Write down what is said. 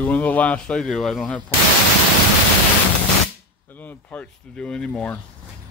One of the last I do. I don't have parts to do anymore.